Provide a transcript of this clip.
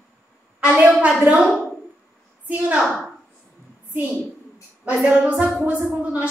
A lei é o padrão? Sim ou não? Sim. Mas ela nos acusa quando nós